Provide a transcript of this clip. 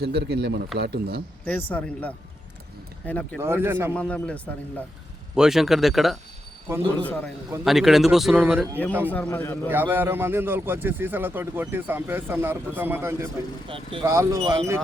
శంకర్కి ఇంట్లో ఏమైనా ఫ్లాట్ ఉందా? లేదు సార్, ఇంట్లో ఆయనకు ఎటువంటి సంబంధం లేదు సార్ ఇంట్లో. బోయశంకర్ది ఎక్కడ? కొందరు సార్ ఆయన. ఆయన ఇక్కడ ఎందుకు వస్తున్నాడు మరి? ఏమో సార్, మాకు తెలియదు. 50-60 మందిని తోలుకొచ్చి సీసాలతోటి కొట్టి చంపేస్తాం, నరుకుతామట అని చెప్పి రాళ్ళు అన్ని.